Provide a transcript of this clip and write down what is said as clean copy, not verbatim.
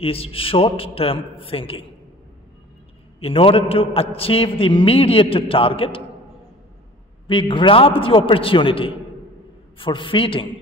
Is short-term thinking. In order to achieve the immediate target, we grab the opportunity, forfeiting